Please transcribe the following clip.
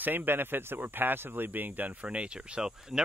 Same benefits that were passively being done for nature. So